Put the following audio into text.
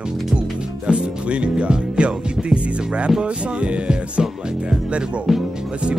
Who? That's the cleaning guy. Yo, he thinks he's a rapper or something? Yeah, something like that. Let it roll. Let's see.